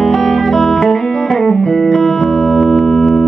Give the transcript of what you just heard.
(no speech)